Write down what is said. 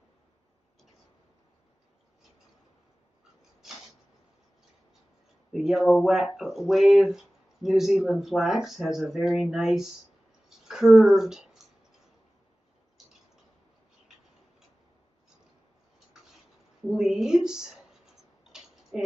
The Yellowave New Zealand flax has a very nice curved leaves.